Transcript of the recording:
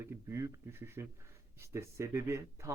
Büyük düşüşün işte sebebi tam.